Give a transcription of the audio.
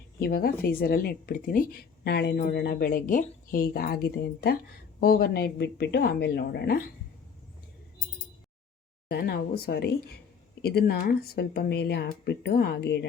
ಇವಾಗ ಫ್ರೀಝರಲ್ಲಿ ಇಟ್ಬಿಡ್ತೀನಿ. ನಾಳೆ ನೋಡೋಣ ಬೆಳಗ್ಗೆ ಹೇಗಾಗಿದೆ ಅಂತ. ಓವರ್ ನೈಟ್ ಬಿಟ್ಬಿಟ್ಟು ಆಮೇಲೆ ನೋಡೋಣ. ನಾವು ಇದನ್ನು ಸ್ವಲ್ಪ ಮೇಲೆ ಹಾಕ್ಬಿಟ್ಟು ಹಾಗೆ ಇಡೋಣ.